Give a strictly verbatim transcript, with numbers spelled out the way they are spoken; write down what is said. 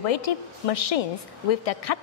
Innovative machines with the cut.